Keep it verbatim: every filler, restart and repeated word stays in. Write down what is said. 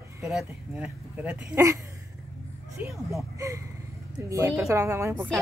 Espérate, mira, espérate. ¿Sí o no? Bien, pero solo vamos a enfocar.